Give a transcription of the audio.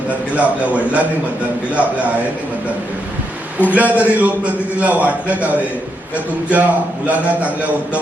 मतदान केलं, आपल्या वडिलांनी मतदान केलं, आपल्या आयांनी मतदान केलं. कुठल्या तरी लोकप्रतिनिधीला वाटलं का रे का तुमच्या मुलांना चांगल्या उत्तम